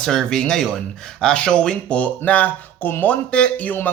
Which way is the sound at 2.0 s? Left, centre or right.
Left.